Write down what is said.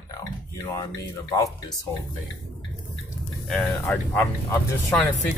Now, you know what I mean, about this whole thing. And I'm just trying to figure.